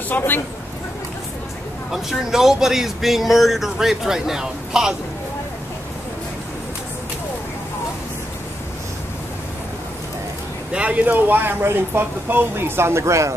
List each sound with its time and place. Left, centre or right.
1.9 s speech: centre
10.7 s speech: centre; by 13.3 s right